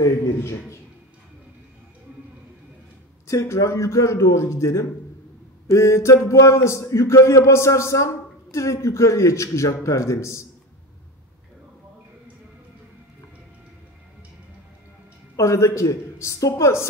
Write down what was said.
Gelecek. Tekrar yukarı doğru gidelim. Tabi bu arada yukarıya basarsam direkt yukarıya çıkacak perdemiz. Aradaki stop'a.